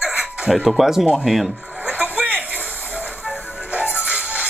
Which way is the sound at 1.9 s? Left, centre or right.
Right.